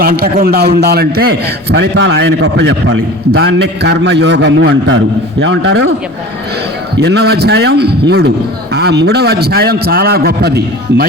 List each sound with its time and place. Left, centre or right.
0.0 s a man's voice: right
6.9 s a man's voice: right